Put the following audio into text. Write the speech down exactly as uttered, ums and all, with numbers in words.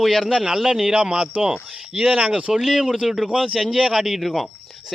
உயர்ந்த நல்ல நீராக மாற்றும். இதை நாங்கள் சொல்லியும் கொடுத்துக்கிட்டு இருக்கோம், செஞ்சே காட்டிக்கிட்டு இருக்கோம்.